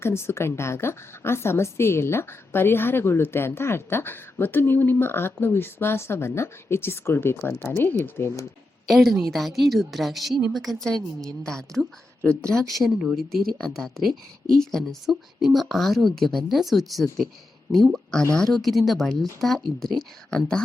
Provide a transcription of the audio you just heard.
ಕನಸು ಕಂಡಾಗ ಆ ಸಮಸ್ಯೆ ಎಲ್ಲ ಪರಿಹಾರಗೊಳ್ಳುತ್ತೆ ಅಂತ ಅರ್ಥ. ಮತ್ತು ನೀವು ನಿಮ್ಮ ಆತ್ಮವಿಶ್ವಾಸವನ್ನು ಹೆಚ್ಚಿಸ್ಕೊಳ್ಬೇಕು ಅಂತಾನೆ ಹೇಳ್ತೇನೆ. ಎರಡನೇದಾಗಿ ರುದ್ರಾಕ್ಷಿ. ನಿಮ್ಮ ಕನಸಲ್ಲಿ ನೀವು ಎಂದಾದರೂ ರುದ್ರಾಕ್ಷಿಯನ್ನು ನೋಡಿದ್ದೀರಿ ಅಂತಾದರೆ ಈ ಕನಸು ನಿಮ್ಮ ಆರೋಗ್ಯವನ್ನು ಸೂಚಿಸುತ್ತೆ. ನೀವು ಅನಾರೋಗ್ಯದಿಂದ ಬಳಲ್ತಾ ಇದ್ದರೆ ಅಂತಹ.